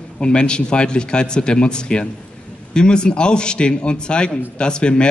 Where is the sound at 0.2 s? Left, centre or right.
Left.